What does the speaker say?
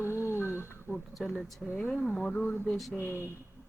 উট, উট চলেছে মরুর দেশে।